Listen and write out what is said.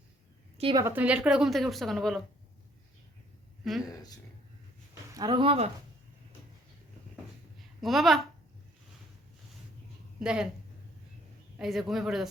কি ব্যাপার, তুমি লেট করে ঘুম থেকে উঠছো কেন বলো? হুম, আরও ঘুমাবা? ঘুমাবা? দেখেন এই যে ঘুমে পড়ে যাচ্ছে।